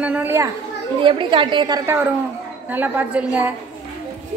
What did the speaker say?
பண்ணணும் இல்லையா? இது எப்படி கரெக்டாக வரும்? நல்லா பார்த்து சொல்லுங்கள்.